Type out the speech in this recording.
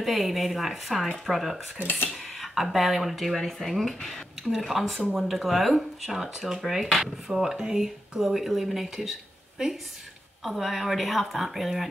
Be maybe like 5 products because I barely want to do anything. I'm going to put on some Wonderglow, Charlotte Tilbury, for a glowy illuminated base. Although I already have that really right.